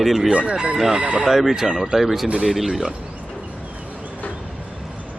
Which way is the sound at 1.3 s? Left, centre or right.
Centre.